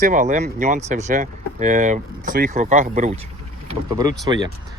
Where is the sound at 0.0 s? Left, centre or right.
Right.